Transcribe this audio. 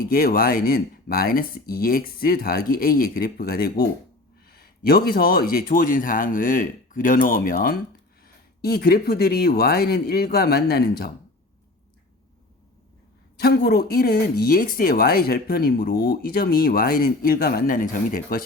이게 y는 마이너스 2x 더하기 a의 그래프가 되고 여기서 이제 주어진 사항을 그려놓으면 이 그래프들이 y는 1과 만나는 점, 참고로 1은 2x의 y절편이므로 이 점이 y는 1과 만나는 점이 될 것입니다.